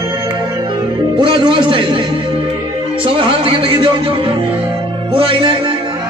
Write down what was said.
ପୁରା ନୂଆ ଷ୍ଟାଇଲ। ସବେ ହାତ ଟିକେ ଟେକି ଦିଅ ପୁରା ଇନେ।